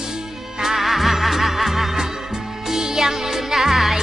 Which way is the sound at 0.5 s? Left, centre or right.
Centre.